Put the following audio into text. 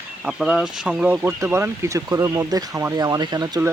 আপনারা সংগ্রহ করতে পারেন। কিছুক্ষণের মধ্যে খামারি আমার এখানে চলে।